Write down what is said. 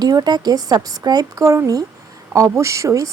ভিডিওটাকে সাবস্ক্রাইব করনি, অবশ্যই।